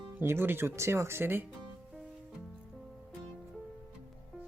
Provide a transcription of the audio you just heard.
이불이 좋지, 확실히?